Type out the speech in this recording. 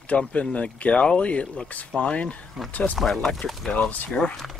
Dump in the galley, it looks fine. I'll test my electric valves here.